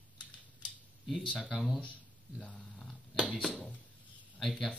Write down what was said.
Y sacamos el disco. Hay que